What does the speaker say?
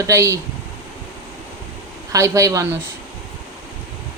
এতটাই হাইফাই মানুষ।